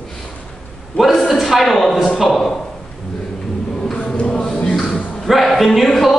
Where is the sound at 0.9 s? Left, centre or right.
Left.